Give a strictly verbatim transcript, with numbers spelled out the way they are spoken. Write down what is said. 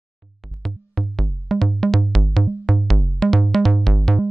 (no speech)